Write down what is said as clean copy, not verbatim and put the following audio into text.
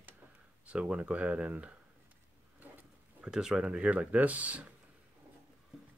So we're going to go ahead and put this right under here like this.